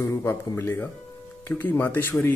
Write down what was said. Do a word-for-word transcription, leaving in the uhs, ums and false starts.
स्वरूप आपको मिलेगा, क्योंकि मातेश्वरी।